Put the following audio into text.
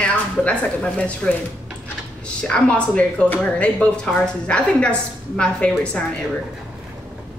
Now, but that's like my best friend. I'm also very close with her. They both Tauruses. I think that's my favorite sign ever.